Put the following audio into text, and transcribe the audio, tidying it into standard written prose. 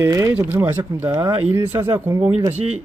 저 무슨 말 아셨습니다. 144001-